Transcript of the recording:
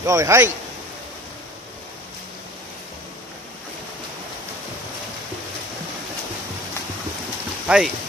よい、はい。はい。